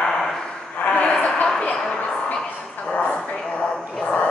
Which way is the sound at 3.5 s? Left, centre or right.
Centre.